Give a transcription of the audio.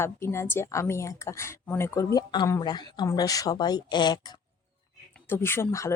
ভাববি না যে আমি একা, মনে করবি আমরা আমরা সবাই এক। তো ভীষণ ভালো।